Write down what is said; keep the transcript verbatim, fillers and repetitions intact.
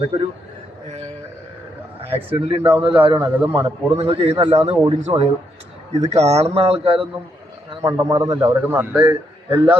അതൊക്കെ ഒരു ആക്സിഡന്റിൽ ഉണ്ടാവുന്ന കാര്യമാണ്. അല്ലാതെ മനഃപൂർവ്വം നിങ്ങൾ ചെയ്യുന്നല്ലാന്ന് ഓഡിയൻസ് മതി. ഇത് കാണുന്ന ആൾക്കാരൊന്നും അങ്ങനെ മണ്ടന്മാരൊന്നുമല്ല. അവരൊക്കെ നല്ല എല്ലാ.